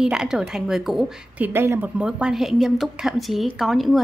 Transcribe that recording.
Đã trở thành người cũ thì đây là một mối quan hệ nghiêm túc, thậm chí có những người.